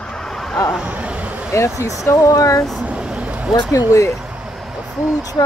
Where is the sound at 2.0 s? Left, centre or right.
Left.